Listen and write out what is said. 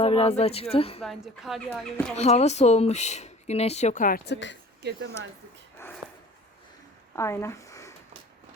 Biraz daha çıktı. Bence kar yağıyor ve hava Hava soğumuş. Güneş yok artık. Evet, gezemezdik. Aynen.